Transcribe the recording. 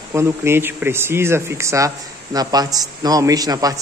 Quando o cliente precisa fixar na parte, normalmente na parte